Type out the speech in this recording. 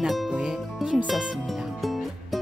납도에 힘썼습니다.